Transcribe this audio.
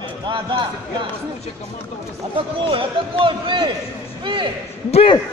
Да. Атакуй, атакуй, бий! Бий! Бий!